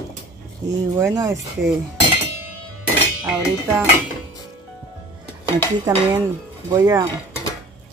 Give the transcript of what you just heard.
Y bueno, ahorita aquí también voy a